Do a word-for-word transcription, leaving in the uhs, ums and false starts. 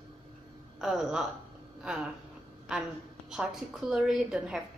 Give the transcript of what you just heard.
A lot. Uh, I'm particularly don't have.